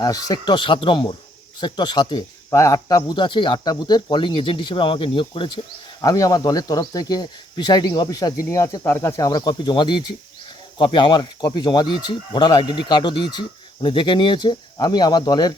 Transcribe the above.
Sector 7 নম্বর, sector 7-এ প্রায় 8টা booth আছে। এই 8টা বুথের পলিং এজেন্ট হিসেবে আমাকে নিয়োগ করেছে। আমি আমার দলের তরফ থেকে প্রিসাইডিং অফিসার যিনি আছে তার কাছে আমরা কপি জমা দিয়েছি, আমার কপি জমা দিয়েছি, ভোটার আইডেন্টি কার্ডও দিয়েছি, উনি দেখে নিয়েছে। আমি আমার দলের।